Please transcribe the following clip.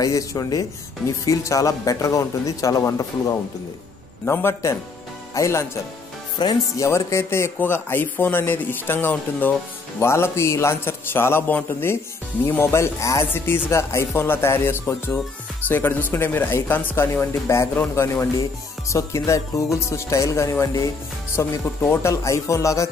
Try చేసి చూడండి, మీ feel చాలా బెటర్గా ఉంటుంది, చాలా వండర్ఫుల్గా ఉంటుంది. Number 10, iLauncher. Friends, ఎవరికైతే ఎక్కువగా ఐఫోన్ అనేది ఇష్టంగా ఉంటుందో వాళ్ళకు ఈ లాంచర్ చాలా బాగుంటుంది. మీ mobile as it ఈస్గా ఐఫోన్లా తయారు చేసుకోవచ్చు. సో ఇక్కడ చూసుకుంటే మీరు ఐకాన్స్ కానివ్వండి, బ్యాక్గ్రౌండ్ కానివ్వండి, సో కింద టూగుల్స్ స్టైల్ కానివ్వండి, సో మీకు టోటల్ ఐఫోన్ లాగా.